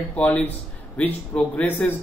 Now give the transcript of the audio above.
Polyps which progresses.